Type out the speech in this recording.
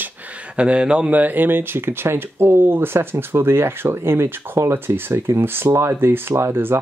And then on the image, you can change all the settings for the actual image quality. So you can slide these sliders up.